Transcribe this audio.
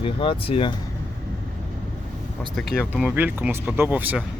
Навігація. Ось такий автомобіль, кому сподобався.